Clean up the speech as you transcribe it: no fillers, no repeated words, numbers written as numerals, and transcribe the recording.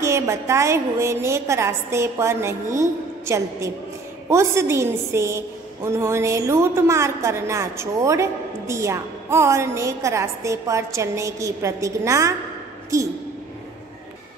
के बताए हुए नेक रास्ते पर नहीं चलते। उस दिन से उन्होंने लूट मार करना छोड़ दिया और नेक रास्ते पर चलने की प्रतिज्ञा की।